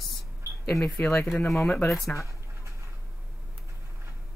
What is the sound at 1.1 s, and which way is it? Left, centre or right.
Speech, left.